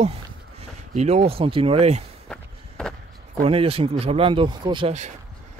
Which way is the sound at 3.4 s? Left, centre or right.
Right.